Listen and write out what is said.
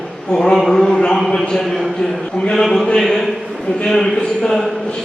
ಹೊಳಬಳ್ಳೂರು ಗ್ರಾಮ ಪಂಚಾಯತ್ ವ್ಯಾಪ್ತಿಯ ನಮಗೆಲ್ಲ ಗೊತ್ತೇ ಇದೆ. ಇವತ್ತೇನು ವಿಕಸಿತ.